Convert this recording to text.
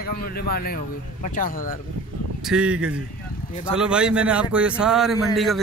कम demand नहीं होगी, 50,000 रुपये। ठीक है जी। चलो भाई, मैंने आपको ये सारी मंडी का।